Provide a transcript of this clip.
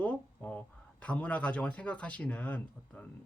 다문화 가정을 생각하시는 어떤